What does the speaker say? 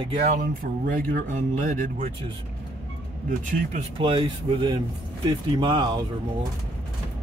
A gallon for regular unleaded, which is the cheapest place within 50 miles or more.